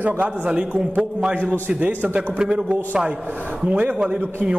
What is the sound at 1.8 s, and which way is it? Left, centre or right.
Speech, right.